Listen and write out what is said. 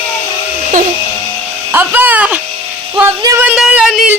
ಅಪ್ಪ, ಒಬ್ನೇ ಬಂದವಳ.